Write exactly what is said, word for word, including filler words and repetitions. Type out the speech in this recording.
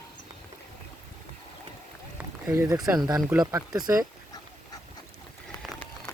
এই যে দেখছেন ধানগুলো পাকতেছে।